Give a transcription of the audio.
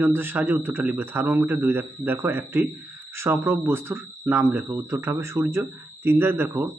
যন্ত্রের সাহায্যে উত্তরটা লিখবে থার্মোমিটার। 2 দেখো একটি সপ্রভ বস্তুর নাম লেখো, উত্তরটা হবে সূর্য। 3 দাগ দেখো।